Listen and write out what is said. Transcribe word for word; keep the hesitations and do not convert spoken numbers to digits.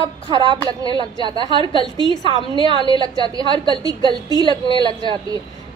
खराब लगने लग जाता है, हर गलती सामने आने लग जाती है, हर गलती गलती लगने लग जाती है।